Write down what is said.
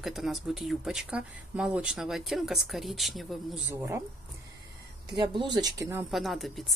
Это у нас будет юбочка молочного оттенка с коричневым узором. Для блузочки нам понадобится